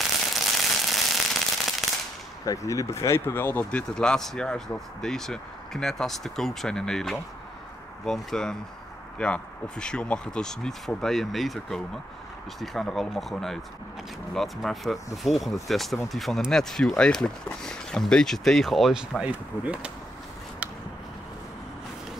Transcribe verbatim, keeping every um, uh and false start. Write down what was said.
Kijk, jullie begrijpen wel dat dit het laatste jaar is dat deze knetta's te koop zijn in Nederland. Want um, ja, officieel mag het dus niet voorbij een meter komen. Dus die gaan er allemaal gewoon uit. Nou, laten we maar even de volgende testen, want die van de net viel eigenlijk een beetje tegen, al is het mijn eigen product.